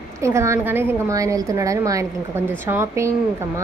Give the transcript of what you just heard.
ఇంకా దానికనేసి ఇంకా మా ఆయన వెళ్తున్నాడని మా ఆయనకి ఇంకా కొంచెం షాపింగ్, ఇంకా మా